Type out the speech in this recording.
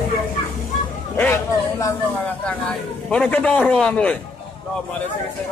Un ladrón agarran ahí. ¿Pero qué estaba robando, eh? No, parece que se